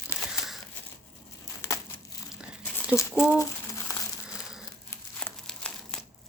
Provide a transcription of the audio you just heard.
듣고.